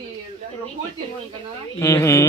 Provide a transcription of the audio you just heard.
Los últimos en Canadá.